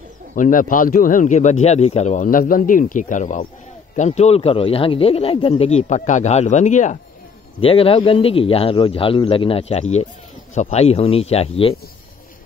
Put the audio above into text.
उनमें फालतू हैं उनकी बधिया भी करवाओ, नसबंदी उनकी करवाओ, कंट्रोल करो। यहाँ देख रहे हैं गंदगी, पक्का घाट बन गया, देख रहे हो गंदगी, यहाँ रोज झाड़ू लगना चाहिए, सफाई होनी चाहिए।